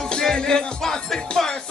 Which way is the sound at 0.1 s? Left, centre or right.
Centre.